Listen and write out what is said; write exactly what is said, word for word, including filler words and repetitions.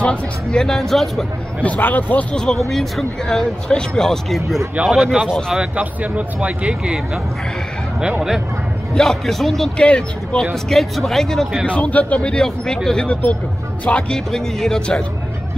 zwanzigsten Jänner in Salzburg. Genau. Das war halt fast was, warum ich ins, äh, ins Festspielhaus gehen würde. Ja, aber, aber nur darfst, aber darfst ja nur zwei G gehen, ne? Ne, oder? Ja, gesund und Geld. Ich brauche ja. das Geld zum Reingehen und genau. die Gesundheit, damit ich auf dem Weg genau. dorthin nicht tot bin. zwei G bringe ich jederzeit.